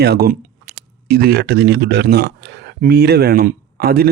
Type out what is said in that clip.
ആകും. ഇത് കേട്ടതിനെ തുടർന്ന് മീര വേണം അതിന്.